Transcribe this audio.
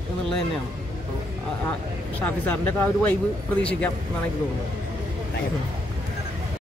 എന്നുള്ളത് തന്നെയാണ്. അപ്പോൾ ഷാഫി സാറിന്റെ ഒക്കെ ആ ഒരു വൈബ് പ്രതീക്ഷിക്കാം എന്നാണ് എനിക്ക് തോന്നുന്നത്.